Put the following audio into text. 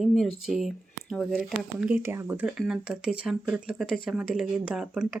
मिरची वगैरे टाकून घेते अगोदर. नंतर ते छान परतलं का त्याच्यामध्ये लगेच डाळ पण टाकते.